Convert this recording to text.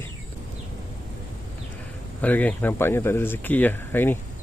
Aduh geng, nampaknya tak ada rezeki ya hari ni.